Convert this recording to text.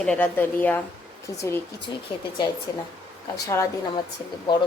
ছেলেরা দলিয়া খিচুড়ি কিছুই খেতে চাইছে না। কাল সারাদিন আমার ছেলে বড়।